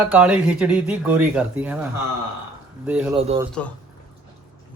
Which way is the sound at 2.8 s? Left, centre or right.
Centre.